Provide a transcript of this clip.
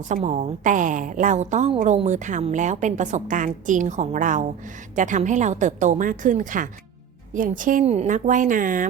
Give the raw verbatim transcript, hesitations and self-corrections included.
สมอง แต่เราต้องลงมือทำแล้วเป็นประสบการณ์จริงของเรา จะทำให้เราเติบโตมากขึ้นค่ะ อย่างเช่น นักว่ายน้ำ